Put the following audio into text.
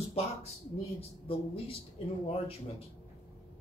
Box needs the least enlargement.